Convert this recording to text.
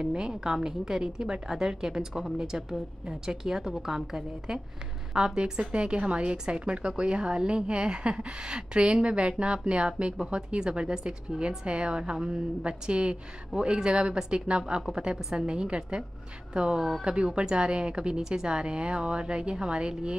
में काम नहीं कर रही थी, but other cabins को हमने जब चेक किया तो वो काम कर रहे थे। आप देख सकते हैं कि हमारी एक्साइटमेंट का कोई हाल नहीं है। ट्रेन में बैठना अपने आप में एक बहुत ही ज़बरदस्त एक्सपीरियंस है और हम बच्चे वो एक जगह पे बस टिकना आपको पता है पसंद नहीं करते, तो कभी ऊपर जा रहे हैं कभी नीचे जा रहे हैं और ये हमारे लिए।